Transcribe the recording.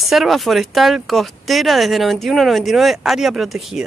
Reserva forestal costera desde 91 a 99, área protegida.